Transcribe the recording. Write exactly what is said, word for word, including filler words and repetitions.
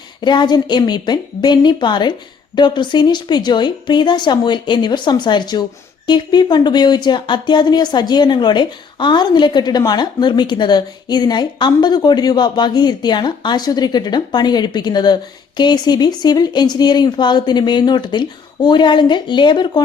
Rajan M Eappen, Benny Paral, doctor Sineesh P Joy, Preetha ശമുവേൽ എന്നിവർ സംസാരിച്ചു. കിഫ്ബി ഫണ്ട് ഉപയോഗിച്ച് അത്യാധുനിക സജ്ജീകരണങ്ങളോടെ ആറ് നില കെട്ടിടമാണ് നിർമ്മിക്കുന്നത്. ഇതിനായി അമ്പത് കോടി രൂപ വകയിരുത്തിയാണ് ആശുപത്രി കെട്ടിടം പണികഴിപ്പിക്കുന്നത്. K S E B civil engineering വിഭാഗത്തിന്റെ മേൽനോട്ടത്തിൽ ഊരാളുങ്കൽ ലേബർ.